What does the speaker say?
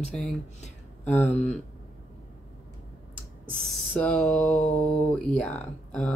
I'm saying? So yeah.